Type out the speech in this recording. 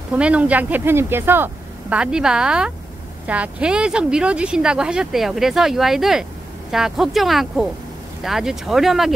도매농장 대표님께서 마디바 자 계속 밀어주신다고 하셨대요. 그래서 이 아이들 자 걱정 않고 자, 아주 저렴하게.